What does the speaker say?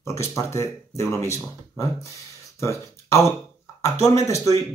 Porque es parte de uno mismo, ¿vale? Entonces, actualmente estoy